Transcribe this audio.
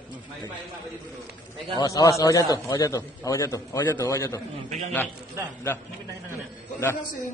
Awas, awas, awas jatuh, awas jatuh, awas jatuh, awas jatuh, awas jatuh. Dah, dah. Dah.